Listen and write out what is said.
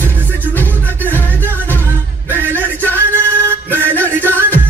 से जुनून तक है जाना, मैं लड़ जाना, मैं लड़ जाना।